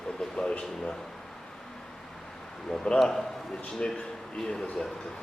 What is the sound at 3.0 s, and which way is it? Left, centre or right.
Speech, centre.